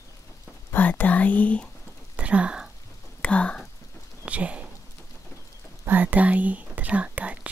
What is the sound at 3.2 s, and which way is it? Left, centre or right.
Whispering, centre.